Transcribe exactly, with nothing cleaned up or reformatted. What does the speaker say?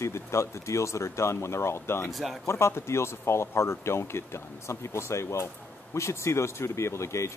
The, the deals that are done when they're all done. Exactly. What about the deals that fall apart or don't get done? Some people say, well, we should see those two to be able to gauge.